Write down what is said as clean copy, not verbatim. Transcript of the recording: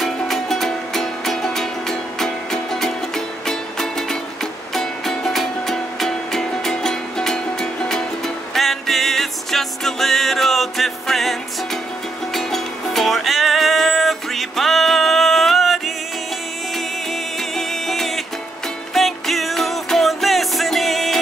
And it's just a little different for everybody. Thank you for listening.